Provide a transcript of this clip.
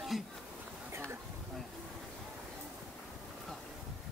Hapana. Haya.